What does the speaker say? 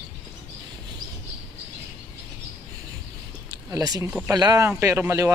Alas 5 pa lang pero maliwanag.